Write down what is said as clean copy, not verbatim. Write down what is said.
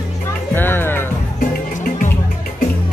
He.